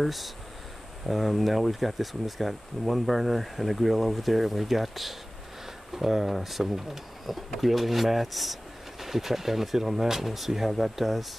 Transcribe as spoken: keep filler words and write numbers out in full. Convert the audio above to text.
Um, now we've got this one that's got one burner and a grill over there, and we got uh, some grilling mats we cut down to fit on that, and we'll see how that does.